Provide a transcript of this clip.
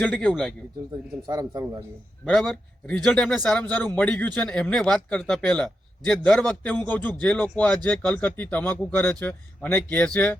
Result કેવું લાગ્યું? Result તો એકદમ સારામાં સારું લાગ્યું. બરાબર, રિઝલ્ટ એમને સારામાં સારું મળી ગયું છે. અને એમને વાત કરતા પહેલા, જે દર વખતે હું કહું છું કે જે લોકો આજે કલકત્તી તમાકુ કરે છે અને કહે છે.